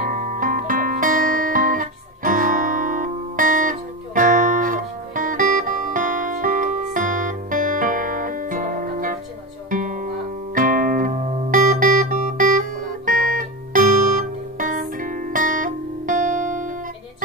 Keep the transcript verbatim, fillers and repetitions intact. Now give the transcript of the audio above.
最も低いレベルに引き下げました。感染状況が最も低いレベルになるのは初めてです。その他各地の状況はご覧のようになっています。エヌエイチ